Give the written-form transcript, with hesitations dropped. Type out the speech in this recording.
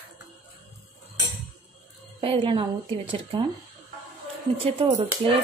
இப்போ இதில் நான் ஊற்றி வச்சுருக்கேன். மிச்சத்தை ஒரு பிளேட்.